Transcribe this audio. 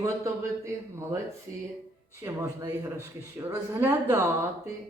Виготовити, молодці. Ще можна іграшки що розглядати.